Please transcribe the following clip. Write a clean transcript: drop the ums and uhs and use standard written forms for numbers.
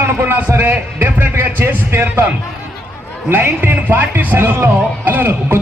అనుకున్నా సరే డెఫినెట్ గా చేసి తీరుతాను. 1947లో. హలో.